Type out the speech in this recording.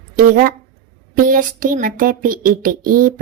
ಈಗ PST ಮತ್ತು PET ಈ.